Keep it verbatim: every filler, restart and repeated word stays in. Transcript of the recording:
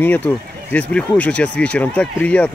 Нету. Здесь приходишь вот сейчас вечером, так приятно.